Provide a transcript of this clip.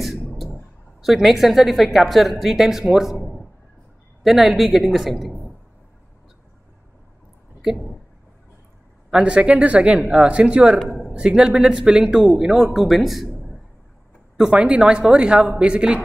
So it makes sense that if I capture 3 times more, then I'll be getting the same thing. Okay. And the second is, again, since your signal bin is spilling to 2 bins, to find the noise power, you have basically